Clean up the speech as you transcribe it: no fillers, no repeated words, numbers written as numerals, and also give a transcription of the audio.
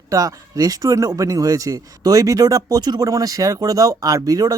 একটা restaurant opening হয়েছে। তো এই ভিডিওটা প্রচুর পরিমাণে শেয়ার করে দাও, আর ভিডিওটা।